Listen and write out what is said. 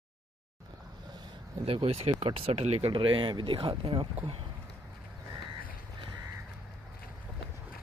देखो इसके कट सट निकल रहे हैं, अभी दिखाते हैं आपको।